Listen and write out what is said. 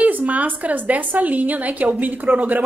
Máscaras dessa linha, né, que é o mini cronograma.